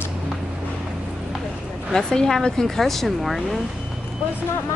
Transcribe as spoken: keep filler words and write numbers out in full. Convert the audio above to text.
Let's say you have a concussion, Morgan. Well, it's not my.